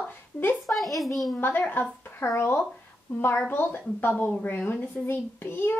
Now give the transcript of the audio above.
This one is the Mother of Pearl Marbled Bubbleroon. This is a beautiful